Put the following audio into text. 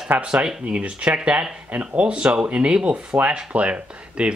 Desktop site. You can just check that, and also enable Flash Player. They've